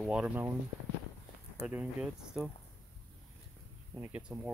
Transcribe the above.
Watermelon are doing good still. Gonna get some more.